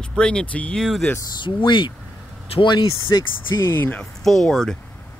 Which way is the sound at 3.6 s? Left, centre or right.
Left.